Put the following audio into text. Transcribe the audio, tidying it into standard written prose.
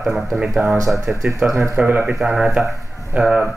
Välttämättä mitään ansaitse. Sitten taas ne, jotka ylläpitää näitä.